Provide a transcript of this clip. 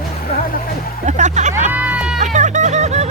Bahala kayo.